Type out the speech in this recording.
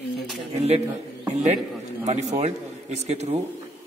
Inlet manifold. इसके through.